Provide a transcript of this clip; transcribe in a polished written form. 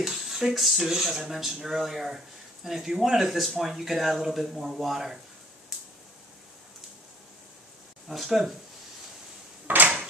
Thick soup, as I mentioned earlier, and if you wanted at this point, you could add a little bit more water. That's good.